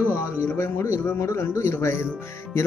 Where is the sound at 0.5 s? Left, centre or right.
Left.